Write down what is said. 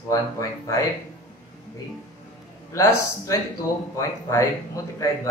1.5, okay, plus 22.5 multiplied